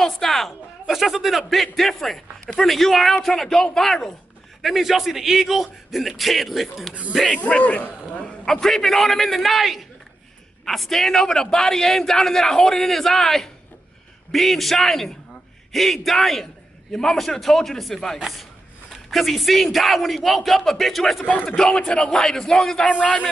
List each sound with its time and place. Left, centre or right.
0.0 s a man's voice: centre
6.9 s speech: right
7.2 s a man's voice: left
8.5 s a man's voice: centre
21.2 s speech: left
21.5 s a man's voice: centre